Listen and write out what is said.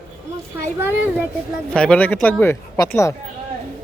আমার ফাইবারের র্যাকেট লাগবে। ফাইবার র্যাকেট লাগবে পাতলা।